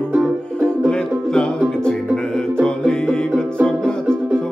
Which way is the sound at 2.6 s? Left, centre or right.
Centre.